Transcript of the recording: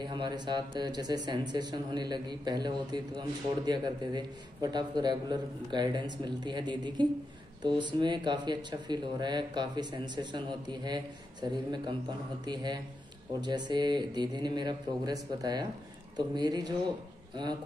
हमारे साथ जैसे सेंसेशन होने लगी, पहले होती तो हम छोड़ दिया करते थे, बट आपको रेगुलर गाइडेंस मिलती है दीदी की, तो उसमें काफ़ी अच्छा फील हो रहा है। काफ़ी सेंसेशन होती है, शरीर में कंपन होती है। और जैसे दीदी ने मेरा प्रोग्रेस बताया तो मेरी जो।